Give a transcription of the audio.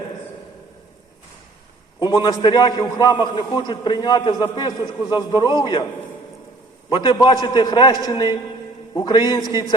У монастирях і у храмах не хочуть прийняти записочку за здоров'я, бо ти бачите, хрещений в українській церкві.